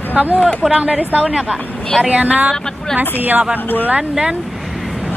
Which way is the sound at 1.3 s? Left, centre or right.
Right.